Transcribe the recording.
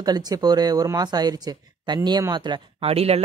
கழிச்சு இப்போ ஒரு மாதம் ஆயிடுச்சு, தண்ணியே மாற்றலை. அடியிலெல்லாம்.